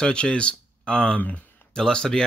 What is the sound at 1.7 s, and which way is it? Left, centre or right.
Speech, centre.